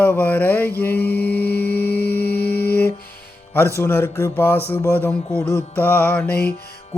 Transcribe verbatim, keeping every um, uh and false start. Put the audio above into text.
வரையை. அர்சுனர்க்கு பாசுபதம் கொடுத்தானை.